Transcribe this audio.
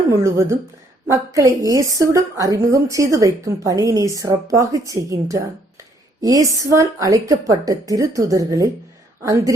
முழுவதும் மக்களை இயேசுவிடம் அறிமுகம் செய்து வைக்கும் பணியினை சிறப்பாக செய்கின்றார். இயேசுவால் அழைக்கப்பட்ட திருத்தூதர்களில்.